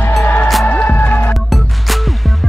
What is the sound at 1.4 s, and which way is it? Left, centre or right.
Music, centre.